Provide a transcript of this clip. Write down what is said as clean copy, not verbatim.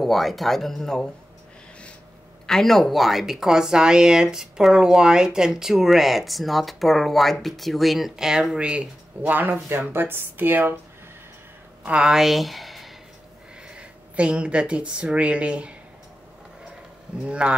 White. I don't know. I know why, because I add pearl white and two reds, not pearl white between every one of them, but still I think that it's really nice.